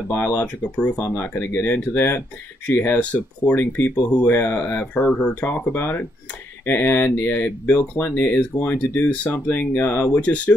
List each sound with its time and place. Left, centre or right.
0.1 s speech: left